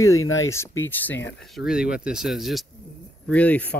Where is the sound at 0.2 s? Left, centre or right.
Left.